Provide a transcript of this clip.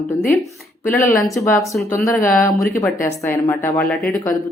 ఉంటుంది. పిల్లల లంచ్ బాక్సులు తొందరగా మురికి పట్టేస్తాయి అనమాట. వాళ్ళు అటు ఇటు కదుపుతూ.